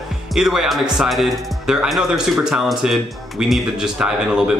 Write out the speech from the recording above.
Either way, I'm excited. I know they're super talented. We need to just dive in a little bit.